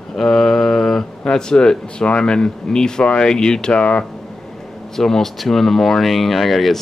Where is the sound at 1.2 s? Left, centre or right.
Centre.